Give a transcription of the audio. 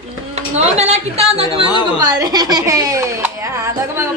No me la ha quitado, no como mi compadre. Ajá, no como.